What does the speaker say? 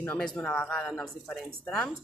Sinó més d'una vegada en els diferents trams.